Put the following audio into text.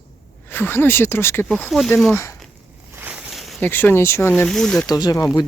Фух, ну ще трошки походимо. Якщо нічого не буде, то вже, мабуть,